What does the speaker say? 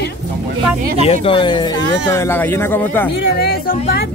¿Y esto de la gallina cómo está? Mire, ve, son patas.